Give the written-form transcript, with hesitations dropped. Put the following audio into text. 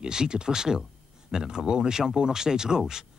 Je ziet het verschil. Met een gewone shampoo nog steeds roos.